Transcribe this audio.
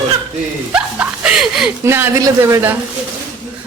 না দিলে দেবে না।